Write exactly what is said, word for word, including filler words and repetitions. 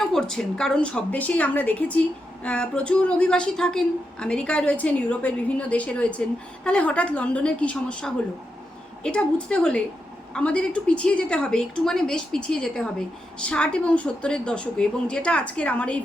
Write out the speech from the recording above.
করছেন? কারণ সব দেশেই আমরা দেখেছি প্রচুর অভিবাসী থাকেন, আমেরিকায় রয়েছেন, ইউরোপের বিভিন্ন দেশে রয়েছেন, তাহলে হঠাৎ লন্ডনের কি সমস্যা হলো? এটা বুঝতে হলে আমাদের একটু পিছিয়ে যেতে হবে, একটু মানে বেশ পিছিয়ে যেতে হবে ষাট এবং সত্তরের দশকে। এবং যেটা আজকের আমার এই